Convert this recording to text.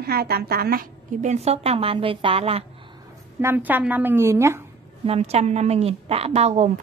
288 này thì bên shop đang bán với giá là 550.000 nhá. 550.000 đã bao gồm.